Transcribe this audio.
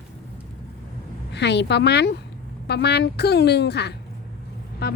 ให้ประมาณครึ่งหนึ่งค่ะ